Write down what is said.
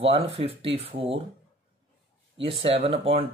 154, ये 7 अपॉन।